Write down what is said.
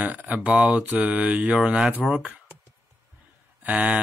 About your network. And